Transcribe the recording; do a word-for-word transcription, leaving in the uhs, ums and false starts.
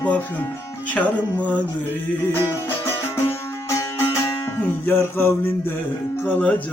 Bakın karım mı? Yar kavlinde kalacak.